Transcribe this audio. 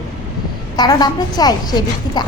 কারণ আমরা চাই সে ব্যক্তিটা।